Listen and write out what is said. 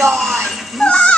Die.